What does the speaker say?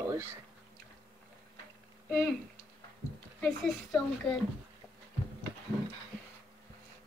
This is so good.